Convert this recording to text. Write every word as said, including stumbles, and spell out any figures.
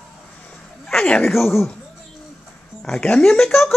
I got me Coco. I got me a Coco.